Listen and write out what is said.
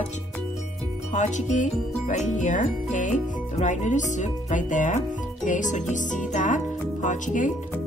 Pochige right here, okay, the rice noodle soup right there. Okay, so you see that pochige.